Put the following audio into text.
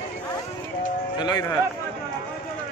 चलो इधर।